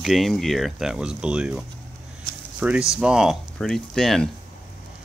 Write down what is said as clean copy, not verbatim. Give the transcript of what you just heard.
Game Gear that was blue. Pretty small, pretty thin.